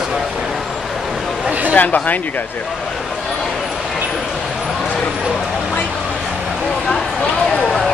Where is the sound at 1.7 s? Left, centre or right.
Left.